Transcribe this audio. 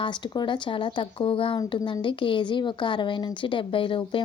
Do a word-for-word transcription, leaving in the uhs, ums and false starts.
Cost కూడా చాలా తక్కువగా ఉంటుందండి. కేజీ ఒక అరవై నుంచి డెబ్బై లోపే.